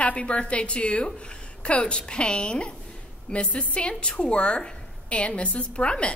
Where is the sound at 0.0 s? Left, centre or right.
Left.